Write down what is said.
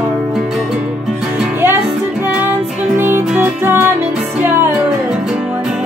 Yes, to dance beneath the diamond sky with one.